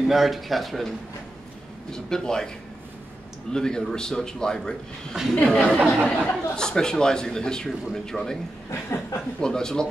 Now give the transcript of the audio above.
Married to Katherine is a bit like living in a research library, specializing in the history of women's running. Well, no, it's a lot